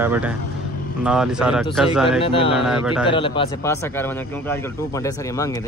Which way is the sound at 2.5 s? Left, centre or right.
Centre.